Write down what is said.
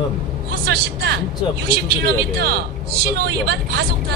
헛설 식당 진짜 60km 신호 위반 과속.